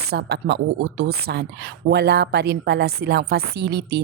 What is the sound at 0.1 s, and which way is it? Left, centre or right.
A woman's voice, right.